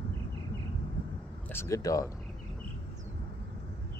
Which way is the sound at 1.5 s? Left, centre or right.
Centre.